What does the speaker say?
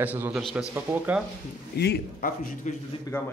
Essas outras peças para colocar. E acredito que a gente vai ter que pegar mais.